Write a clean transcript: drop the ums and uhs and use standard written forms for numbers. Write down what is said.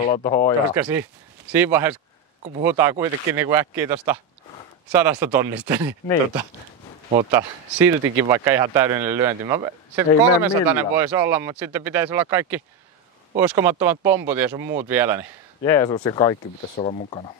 Tuohon ojaan. Koska siinä vaiheessa, kun puhutaan kuitenkin niinku äkkiä tosta 100 tonnista, niin, mutta siltikin vaikka ihan täydellinen lyönti. Se Ei mene millään. 300 Voisi olla, mutta sitten pitäisi olla kaikki uskomattomat pomput ja sun muut vielä. Niin. Jeesus ja kaikki pitäisi olla mukana.